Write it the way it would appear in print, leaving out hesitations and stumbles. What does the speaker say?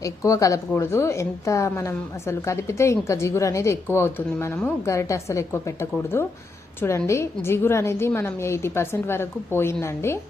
ఎక్కువ కదపకూడదు. ఎంత మనం అసలు కదిపితే ఇంకా జిగురు అనేది ఎక్కువ అవుతుంది. మనము గరిటె అసలు ఎక్కువ పెట్టకూడదు. చూడండి, జిగురు అనేది మనం 80% వరకు పోయిందండి.